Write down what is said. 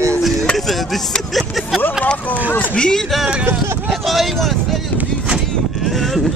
He said this. Foot Locker, speed down. That's all he want to say is DC.